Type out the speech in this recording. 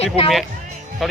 พี่ภูมิ